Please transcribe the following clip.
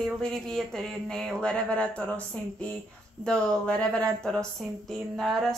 Liriviaterene, Lereveretoro Sinti, do Lereveretoro Sinti, Nara.